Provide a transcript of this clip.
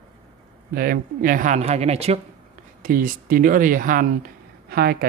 Để em hàn hai cái này trước, thì tí nữa thì hàn hai cái.